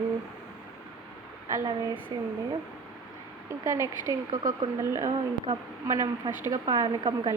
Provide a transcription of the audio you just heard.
అలా వేసింది. ఇంకా నెక్స్ట్ ఇంకొక కుండలో ఇంకా మనం ఫస్ట్గా పానకం.